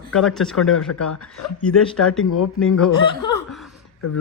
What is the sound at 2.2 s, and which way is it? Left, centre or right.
Speech, left.